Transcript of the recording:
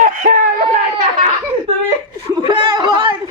তুমি। ভাই।